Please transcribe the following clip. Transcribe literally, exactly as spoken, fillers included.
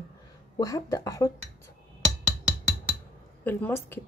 وهبدأ أحط الماسك.